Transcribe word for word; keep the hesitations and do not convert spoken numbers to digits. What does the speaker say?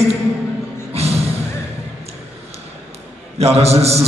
Ja, das ist